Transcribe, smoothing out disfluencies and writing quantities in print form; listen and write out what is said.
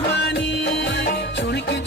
मानी। चुड़की।